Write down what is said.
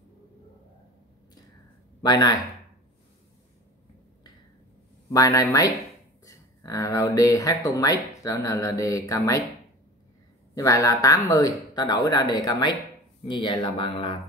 Bài này mét, rồi đề hectomet, rồi là đề mét. Như vậy là 80 ta đổi ra đề mét, như vậy là bằng là.